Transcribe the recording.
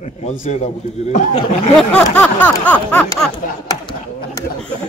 ಒಂದ್ ಸೈಡ್ ಆಗ್ಬಿಟ್ಟಿದ್ದೀರಿ.